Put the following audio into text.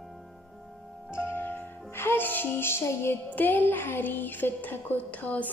هر شیشه دل حریف تک و تا.